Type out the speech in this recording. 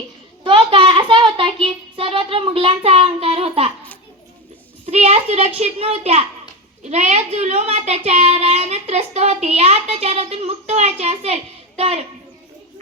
तो काळ असा होता की सर्वत्र मुघलांचा अहंकार होता. स्त्रिया सुरक्षित नव्हत्या. रयत जुलूम अत्याचाराने त्रस्त होती. या अत्याचारातून मुक्त व्हायचे असेल तर.